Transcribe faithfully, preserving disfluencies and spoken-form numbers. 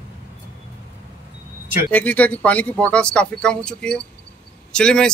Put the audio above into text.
चलिए, एक लीटर की पानी की बॉटल्स काफ़ी कम हो चुकी है। चलिए मैं।